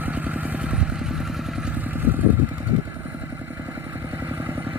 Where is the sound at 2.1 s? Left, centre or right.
Right.